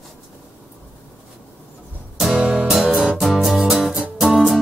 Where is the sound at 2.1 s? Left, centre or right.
Centre.